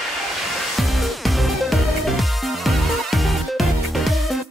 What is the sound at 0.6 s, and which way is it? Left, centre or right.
Music, centre.